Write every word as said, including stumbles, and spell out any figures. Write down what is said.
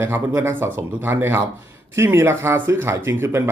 นะครับเพื่อนๆนักสะสมทุกท่านนะครับ ที่มีราคาซื้อขายจริงคือเป็น